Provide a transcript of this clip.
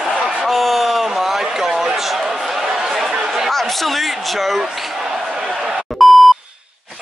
Oh my God. Absolute joke.